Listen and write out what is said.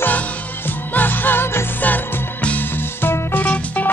Maha Besar.